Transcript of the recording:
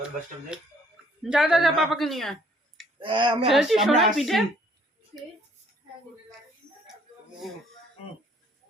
যা যা যা, পাপাকে নিয়ে আয়। খেয়েছিস সোনা পিঠে?